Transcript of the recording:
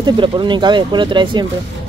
Pero por única vez, después lo trae siempre.